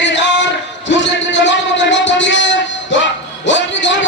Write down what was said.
আর সুচিন্তিত মতামতের মধ্য দিয়ে।